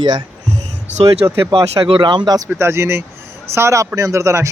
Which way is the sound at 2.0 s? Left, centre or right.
Right.